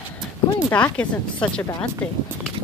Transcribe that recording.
Going back isn't such a bad thing.